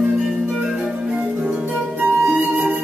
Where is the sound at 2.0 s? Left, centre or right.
Right.